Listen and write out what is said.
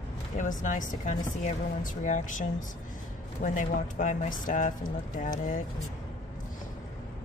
It was nice to kind of see everyone's reactions when they walked by my stuff and looked at it.